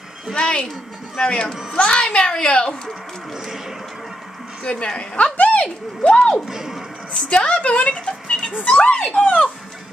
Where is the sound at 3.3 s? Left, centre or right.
Centre.